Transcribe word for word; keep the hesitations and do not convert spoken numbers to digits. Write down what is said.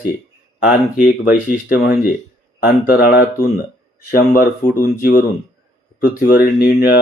आणखी एक वैशिष्ट्य म्हणजे अंतराळातून शंभर फूट उंचीवरून पृथ्वीवरील निरनिराळ्या.